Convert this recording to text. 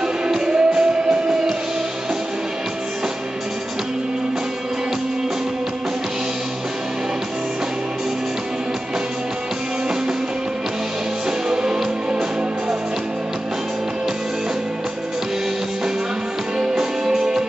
It's my face.